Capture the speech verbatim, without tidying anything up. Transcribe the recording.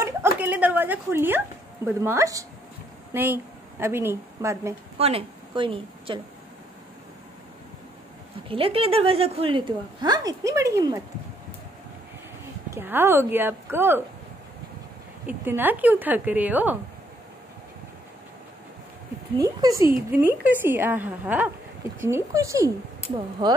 अकेले दरवाजा खोल लिया बदमाश। नहीं अभी नहीं, बाद में। कौन है? कोई नहीं, चलो। अकेले अकेले दरवाजा खोल लेते हो आप? हाँ, इतनी बड़ी हिम्मत। क्या हो गया आपको? इतना क्यों थक रहे हो? इतनी खुशी, इतनी खुशी, आहा हा, इतनी खुशी, बहुत।